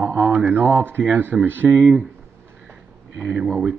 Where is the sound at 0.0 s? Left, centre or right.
Right.